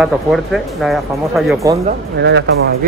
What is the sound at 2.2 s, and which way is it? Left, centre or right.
Speech, right.